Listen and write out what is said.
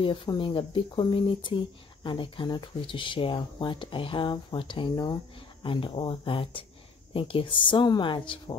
We are forming a big community, and I cannot wait to share what I have, what I know, and all that. Thank you so much for